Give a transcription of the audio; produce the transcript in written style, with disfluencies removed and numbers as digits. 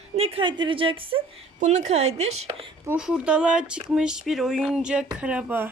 Ne kaydıracaksın? Bunu kaydır. Bu hurdalar çıkmış bir oyuncak araba.